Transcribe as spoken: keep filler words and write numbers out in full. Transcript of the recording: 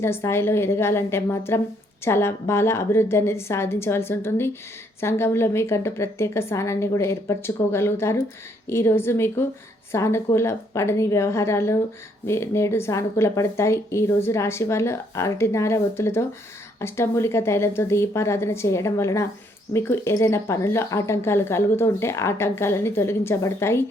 స్థాయిలో ఎదగాలంటే మాత్రం చాలా బాగా అభివృద్ధి అనేది సాధించవలసి ఉంటుంది. సంఘంలో మీకంటూ ప్రత్యేక స్థానాన్ని కూడా ఏర్పరచుకోగలుగుతారు. ఈరోజు మీకు సానుకూల పడని వ్యవహారాలు నేడు సానుకూల పడతాయి. ఈరోజు రాశి వాళ్ళు అరటినార ఒత్తులతో అష్టమూలిక తైలంతో దీపారాధన చేయడం వలన మీకు ఏదైనా పనుల్లో ఆటంకాలు కలుగుతూ ఉంటే ఆటంకాలన్నీ తొలగించబడతాయి.